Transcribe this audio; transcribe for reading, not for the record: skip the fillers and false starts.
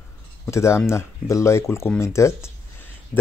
وتدعمنا باللايك والكومنتات.